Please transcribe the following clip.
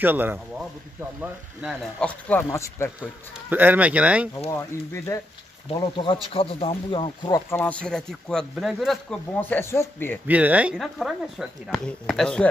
Do'konlar ham. Havo bu do'konlar nane aqtiqlarni ochib berib qo'yibdi. Bir ermakin ang. Havo endi bu yerda balotoga chiqadidan bu yon quruq qalan seyratik qo'yadi. Buna ko'ra ko'p bo'lmasa asfalt bu yer. Bir ang. Ina qarang asfalt ina. Asfalt.